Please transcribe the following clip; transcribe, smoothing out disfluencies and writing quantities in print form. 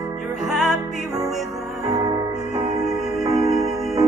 You're happy without me.